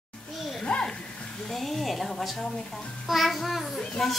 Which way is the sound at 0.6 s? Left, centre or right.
Centre.